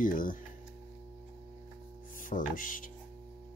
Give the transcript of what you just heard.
Here first.